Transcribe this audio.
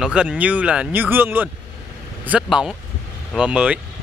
Nó gần như là như gương luôn, rất bóng và mới.